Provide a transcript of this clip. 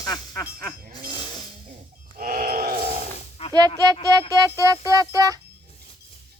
เกลือเกลือเกลือเกลือเกลือเกลือเกลือ